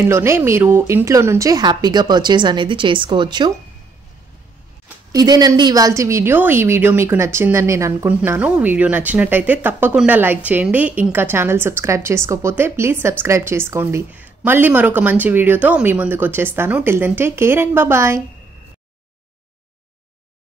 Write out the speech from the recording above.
లోనే మీరు ఇంట్లో నుంచి హ్యాపీగా పర్చేస్ అనేది చేసుకోవచ్చు. ఇదేనండి ఇవాల్టి వీడియో. ఈ వీడియో మీకు నచ్చిందని నేను అనుకుంటున్నాను. వీడియో నచ్చినట్టయితే తప్పకుండా లైక్ చేయండి. ఇంకా ఛానల్ సబ్స్క్రైబ్ చేసుకోకపోతే ప్లీజ్ సబ్స్క్రైబ్ చేసుకోండి. మళ్ళీ మరొక మంచి వీడియోతో మీ ముందుకు వచ్చేస్తాను. Till then take care and bye.